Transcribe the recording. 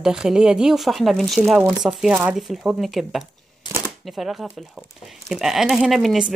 الداخلية دي، فإحنا بنشيلها ونصفيها عادي في الحوض، نكبها نفرغها في الحوض. يبقى أنا هنا بالنسبة.